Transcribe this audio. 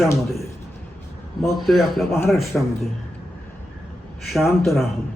मग ते आपल्या महाराष्ट्रामध्ये शांत राहून.